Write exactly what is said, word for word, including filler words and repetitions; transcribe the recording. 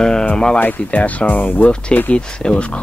Um, I liked it, that song, Wolf Tickets. It was cool.